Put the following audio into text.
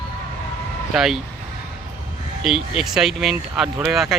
তাই এই এক্সাইটমেন্ট আর ধরে রাখা।